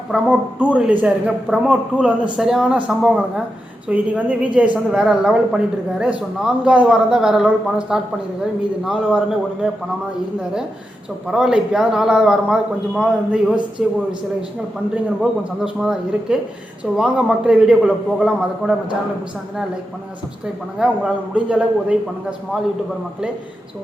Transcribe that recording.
Promo 2 release ஆயிருங்க. Promo 2வில் வந்து சரியான சம்பவங்களுங்க. ஸோ இன்றைக்கி வந்து விஜேஎஸ் வந்து வேறு லெவல் பண்ணிட்டு இருக்காரு. ஸோ நான்காவது வாரம் தான் வேறு லெவல் பண்ண ஸ்டார்ட் பண்ணியிருக்காரு. மீதி 4 வாரமே ஒன்றுமே பண்ணாமல் இருந்தார். ஸோ பரவாயில்ல, இப்போயாவது நாலாவது வாரமாவது கொஞ்சமாக வந்து யோசித்து ஒரு சில விஷயங்கள் பண்ணுறீங்கன்னு போது கொஞ்சம் சந்தோஷமாக தான் இருக்குது. ஸோ வாங்க மக்களை, வீடியோக்குள்ளே போகலாம். அதை கூட நம்ம சேனலுக்கு புதுசாக இருந்ததுன்னா லைக் பண்ணுங்கள், சப்ஸ்கிரைப் பண்ணுங்கள், உங்களால் முடிஞ்ச அளவுக்கு உதவி பண்ணுங்கள் ஸ்மால் யூடியூபர் மக்களே. ஸோ.